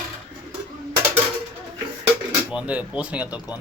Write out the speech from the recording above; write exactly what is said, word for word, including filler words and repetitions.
இப்போ வந்து பூசணிக்காய் தொக்கு வந்து.